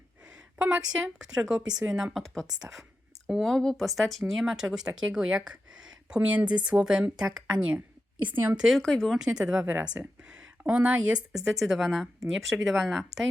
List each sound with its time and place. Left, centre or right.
0.6 s speech: centre
2.1 s speech: centre
3.4 s a woman's voice: centre
8.2 s a woman's voice: right
8.5 s speech: centre
8.8 s speech: centre
9.1 s speech: centre
11.6 s speech: centre